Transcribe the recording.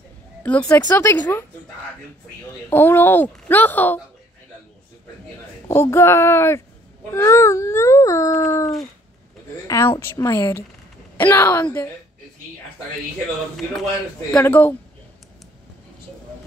It looks like something's wrong. Oh no, no! Oh God! No, no. Ouch, my head. And now I'm dead. Gotta go.